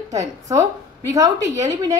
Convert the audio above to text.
10. So we have to eliminate.